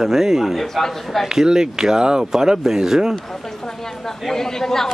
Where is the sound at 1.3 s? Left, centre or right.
Right.